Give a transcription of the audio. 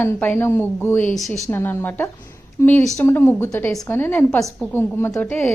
దానిపైన ముగ్గు వేసేసినాను అనమాట. మీరు ఇష్టం ఉంటే ముగ్గుతో వేసుకొని, నేను పసుపు కుంకుమతోటి.